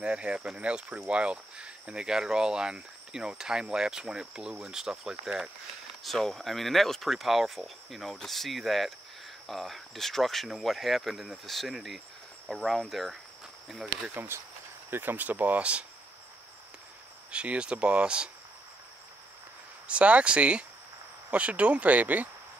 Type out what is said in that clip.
That happened, and that was pretty wild. And they got it all on, you know, time lapse when it blew and stuff like that. So, I mean, and that was pretty powerful, you know, to see that destruction and what happened in the vicinity around there. And look, here comes the boss. She is the boss. Soxy, what you doing, baby?